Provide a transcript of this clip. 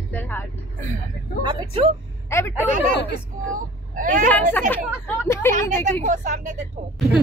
हाट। बिट्टू, ए बिट्टू, किसको इधर नहीं देखो, सामने देखो।